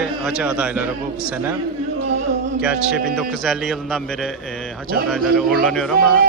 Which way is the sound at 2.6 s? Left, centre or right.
Centre.